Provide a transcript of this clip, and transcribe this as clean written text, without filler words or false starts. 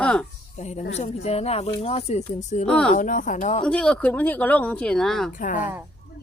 อ ก็ให้ท่านผู้ชมพิจารณาเบิ่งเนาะ ซื้อขึ้นซื้อลงเอาเนาะค่ะเนาะ บางทีก็ขึ้น บางทีก็ลงจังซี่นะ ค่ะ ค่ะ